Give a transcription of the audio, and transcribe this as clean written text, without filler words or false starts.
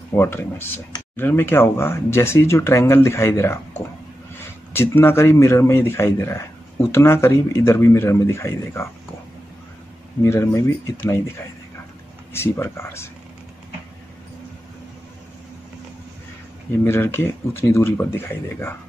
Water image से। Mirror में क्या होगा, जैसे ही जो ट्रायंगल दिखाई दे रहा है आपको, जितना करीब मिरर में ये दिखाई दे रहा है उतना करीब इधर भी मिरर में दिखाई देगा आपको, मिरर में भी इतना ही दिखाई देगा। इसी प्रकार से ये मिरर के उतनी दूरी पर दिखाई देगा।